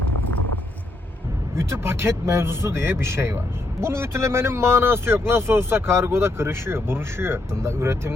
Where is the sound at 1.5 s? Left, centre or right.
Right.